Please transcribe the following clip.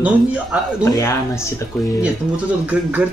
Ну, не, пряности такой. Нет, ну вот этот.